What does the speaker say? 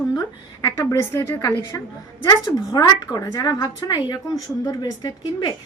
সুন্দর একটা ব্রেসলেটের collection, just ভরাট করা। যারা ভাবছো না এরকম সুন্দর ব্রেসলেট কিনবে,